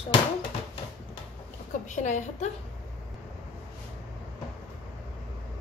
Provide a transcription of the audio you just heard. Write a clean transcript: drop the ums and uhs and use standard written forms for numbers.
Insha Allah ka bixinaya hadda.